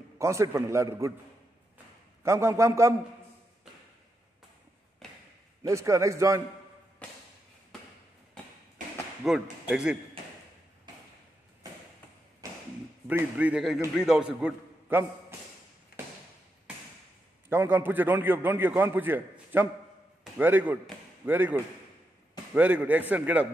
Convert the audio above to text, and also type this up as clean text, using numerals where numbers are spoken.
Concentrate பண்ணு ladder. Good. Come, come, come, come. Next, next join. Good. Exit. Breathe, breathe. You can breathe also. Good. Come. Come on, come on, put you. Don't give up, don't give up. Come on, put you. Jump. Very good. Very good. Very good. Excellent. Get up.